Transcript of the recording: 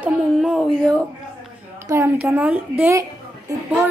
Estamos en un nuevo video para mi canal de fútbol.